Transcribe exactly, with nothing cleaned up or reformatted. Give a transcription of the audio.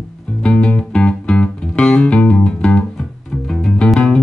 (no speech)